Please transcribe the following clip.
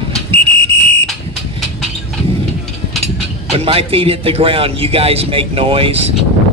When my feet hit the ground, you guys make noise.